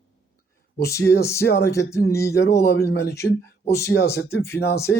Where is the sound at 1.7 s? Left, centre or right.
Centre.